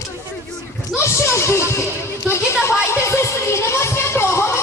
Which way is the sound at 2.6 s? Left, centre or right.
Left.